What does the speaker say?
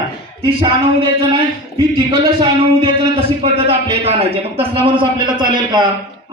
ती शहाणं होऊ द्यायचं नाही, ती तिकडलं शहाणं होऊ द्यायचं नाही, तशी पद्धत आपल्या इथं आणायची. मग तसला माणूस आपल्याला चालेल का?